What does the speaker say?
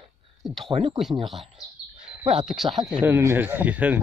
Ddexxan akk i ten-yenɣan. Wa yeɛṭik ṣṣeḥḥa. Tanemmirt, tanemmirt.